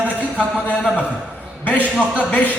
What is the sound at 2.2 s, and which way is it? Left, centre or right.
Speech, left.